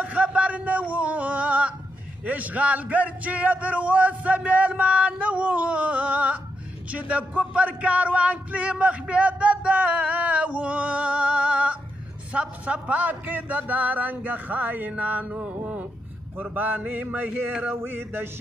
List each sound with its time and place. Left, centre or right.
0.0 s a sound: right
2.2 s speech: right
16.5 s mantra: right